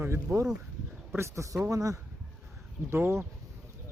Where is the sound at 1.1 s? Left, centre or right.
Right.